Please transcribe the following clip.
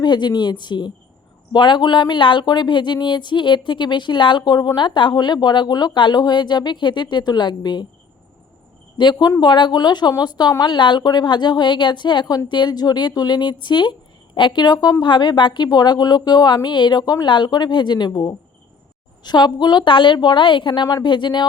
ভেজে নিয়েছি। বড়াগুলো আমি লাল করে ভেজে নিয়েছি, এর থেকে বেশি লাল করব না, তাহলে বড়াগুলো কালো হয়ে যাবে, খেতে তেতো লাগবে। দেখুন বড়াগুলো সমস্ত আমার লাল করে ভাজা হয়ে গেছে। এখন তেল ঝরিয়ে তুলে নিচ্ছি। একই রকমভাবে বাকি বড়াগুলোকেও আমি এইরকম লাল করে ভেজে নেব। সবগুলো তালের বড়া এখানে আমার ভেজে নেওয়া।